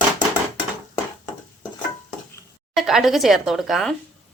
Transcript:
കടുക് ചേർത്ത് കൊടുക്കാം.